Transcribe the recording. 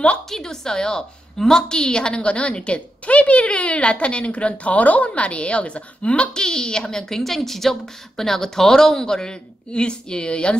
Mucky도 써요. Mucky 하는 거는 이렇게 퇴비를 나타내는 그런 더러운 말이에요. 그래서 mucky 하면 굉장히 지저분하고 더러운 거를.